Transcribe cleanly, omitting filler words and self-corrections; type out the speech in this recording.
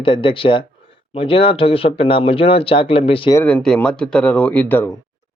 ಅಧ್ಯಕ್ಷ ಮಂಜುನಾಥ್ ಹೊಗೆಸೊಪ್ಪಿನ, ಮಂಜುನಾಥ್ ಚಾಕ್ಲಂಬಿ ಸೇರಿದಂತೆ ಮತ್ತಿತರರು ಇದ್ದರು.